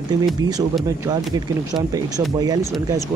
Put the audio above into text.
हुए 20 ओवर में 4 विकेट के नुकसान पर 142 रन का स्कोर।